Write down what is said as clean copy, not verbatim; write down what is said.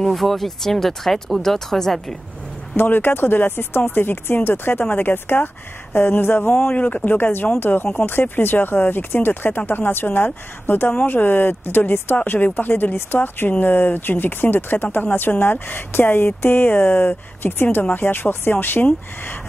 Nouveau victimes de traite ou d'autres abus. Dans le cadre de l'assistance des victimes de traite à Madagascar, nous avons eu l'occasion de rencontrer plusieurs victimes de traite internationale. Notamment, je vais vous parler de l'histoire d'une victime de traite internationale qui a été victime de mariage forcé en Chine.